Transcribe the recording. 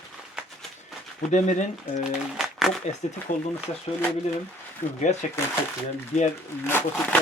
Bu demirin çok estetik olduğunu size söyleyebilirim. Çünkü gerçekten çok güzel. Diğer motosiklet